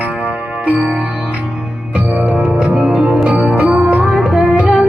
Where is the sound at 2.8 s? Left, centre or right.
Right.